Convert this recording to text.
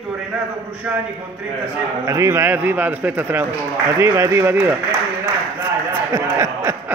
Renato Cruciani con 36 punti. Arriva, arriva, aspetta, arriva, arriva, arriva. Dai, dai, dai.